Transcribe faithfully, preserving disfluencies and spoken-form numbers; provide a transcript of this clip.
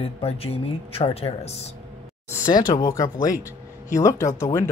By Jamie Charteris. Santa woke up late. He looked out the window.